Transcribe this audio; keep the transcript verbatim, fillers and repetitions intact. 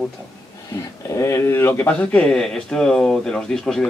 Gusta. Eh, lo que pasa es que esto de los discos y de